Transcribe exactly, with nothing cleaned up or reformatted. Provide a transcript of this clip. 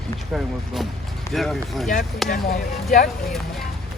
І чекаємо вас вдома. Дякую. Дякуємо. Дякуємо.